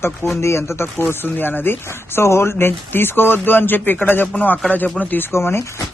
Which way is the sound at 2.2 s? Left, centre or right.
Left.